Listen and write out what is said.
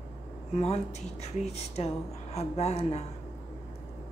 Montecristo, Habana.